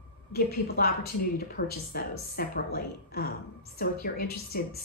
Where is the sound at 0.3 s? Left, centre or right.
Left.